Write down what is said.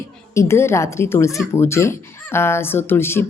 ಇದು ರಾತ್ರಿ ತುಳಸಿ ಪೂಜೆ. ಸೊ ತುಳಸಿ.